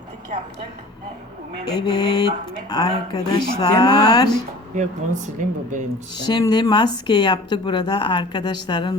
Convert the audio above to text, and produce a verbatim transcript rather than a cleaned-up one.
Yaptık. Evet arkadaşlar. Yok, bunu sileyim, bu birincisi. Şimdi maske yaptık burada arkadaşlarım.